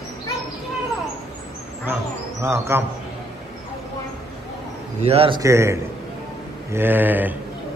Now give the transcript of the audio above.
Come. You are scared. Yeah.